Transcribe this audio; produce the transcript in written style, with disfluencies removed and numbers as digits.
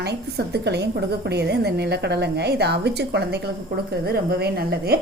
அனைத்து சத்துக்களையும் கொடுக்கக்கூடியது இந்த நிலக்கடலைங்க. இதை அவிச்சு குழந்தைகளுக்கு கொடுக்கறது ரொம்பவே நல்லது.